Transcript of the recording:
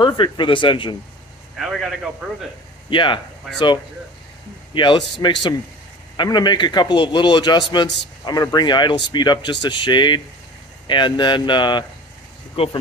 Perfect for this engine. Now we got to go prove it. Yeah. So, yeah, let's make some. I'm going to make a couple of little adjustments. I'm going to bring the idle speed up just a shade, and then go from